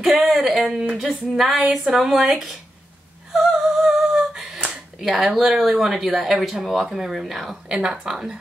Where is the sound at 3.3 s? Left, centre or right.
Centre.